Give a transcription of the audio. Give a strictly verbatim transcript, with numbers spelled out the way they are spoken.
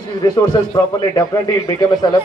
Resources properly, definitely he'll become a celebrity.